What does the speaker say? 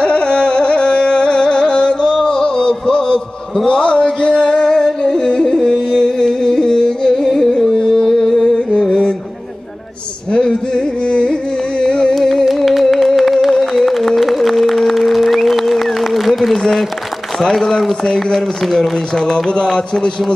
Of of va gelin sevdim. Hepinize saygılarımı, sevgilerimi sunuyorum inşallah. Bu da açılışımız.